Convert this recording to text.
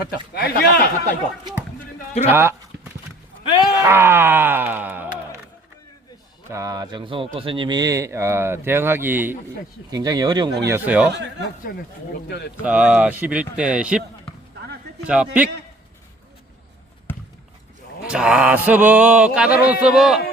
갔다, 갔다, 갔다, 이거. 자. 아. 자, 정성욱 고수님이 대응하기 굉장히 어려운 공이었어요. 자, 11대 10. 자, 빅. 자, 서브, 까다로운 서브.